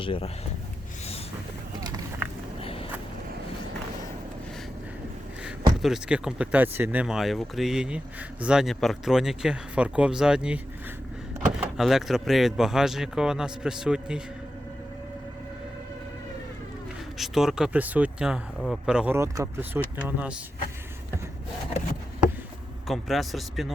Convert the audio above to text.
Пасажира. Повторюсь, таких комплектацій немає в Україні. Задні парктроніки, фаркоп задній, електропривід багажника у нас присутній. Шторка присутня, перегородка присутня у нас. Компресор з.